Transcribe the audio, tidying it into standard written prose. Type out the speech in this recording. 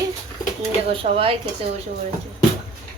দেখো সবাই খেতে বসে পড়েছে।